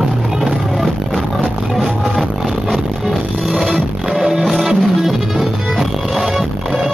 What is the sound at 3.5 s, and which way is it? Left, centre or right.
Music, centre.